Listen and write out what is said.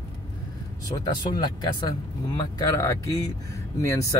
So, estas son las casas más caras aquí, ni en